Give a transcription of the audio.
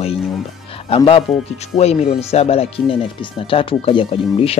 Hii nyumba, ambapo ukichukua hii 7,493,000 ukaja ukajumlisha.